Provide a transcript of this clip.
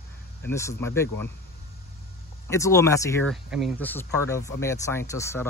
And this is my big one. It's a little messy here. I mean, this is part of a mad scientist setup.